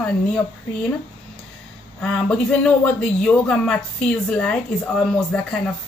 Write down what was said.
Neoprene. But if you know what the yoga mat feels like, it's almost that kind of